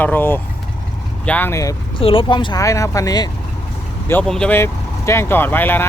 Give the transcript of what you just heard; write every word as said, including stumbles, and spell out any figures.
โร ยางเนี่ยคือรถพร้อมใช้นะครับคันนี้ เดี๋ยวผมจะไปแจ้งจอดไว้แล้วนะ